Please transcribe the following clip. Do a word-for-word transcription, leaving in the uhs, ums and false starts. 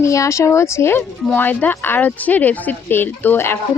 নিয়ে আসা হয়েছে ময়দা আর হচ্ছে রেপসিড তেল। তো এখন।